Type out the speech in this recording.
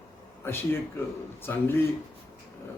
अशी एक चांगली.